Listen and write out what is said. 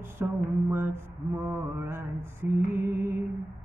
So much more I see.